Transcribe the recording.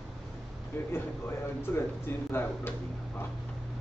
我要这个今天不太有录音啊。